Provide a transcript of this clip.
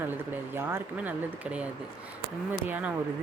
நல்லது கிடையாது, யாருக்குமே நல்லது கிடையாது. நிம்மதியான ஒரு இது.